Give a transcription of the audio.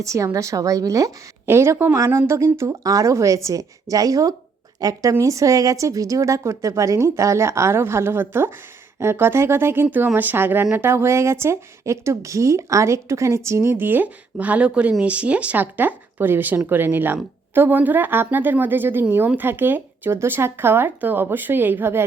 আমরা সবাই মিলে। এইরকম আনন্দ কিন্তু আরও হয়েছে। যাই হোক, একটা মিস হয়ে গেছে, ভিডিওটা করতে পারিনি, তাহলে আরও ভালো হতো। কথায় কথায় কিন্তু আমার শাক রান্নাটাও হয়ে গেছে। একটু ঘি আর একটুখানি চিনি দিয়ে ভালো করে মিশিয়ে শাকটা পরিবেশন করে নিলাম। তো বন্ধুরা, আপনাদের মধ্যে যদি নিয়ম থাকে 14 শাক খাওয়ার, তো অবশ্যই এইভাবে।